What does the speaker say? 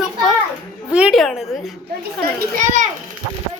Video ആണിത്. 27.